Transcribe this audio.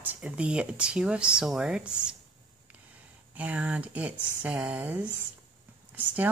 The Two of Swords, and it says,